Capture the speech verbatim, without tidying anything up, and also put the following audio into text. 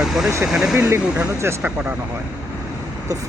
করে সেখানে বিল্ডিং উঠানোর চেষ্টা করানো হয়। তো।